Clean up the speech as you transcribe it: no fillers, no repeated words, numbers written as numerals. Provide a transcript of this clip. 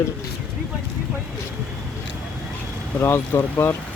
রাজদরবার।